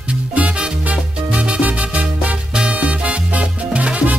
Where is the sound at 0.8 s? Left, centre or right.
Right.